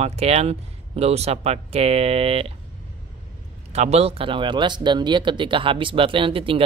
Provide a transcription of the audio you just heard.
Pemakaian nggak usah pakai kabel karena wireless, dan dia ketika habis baterai nanti tinggal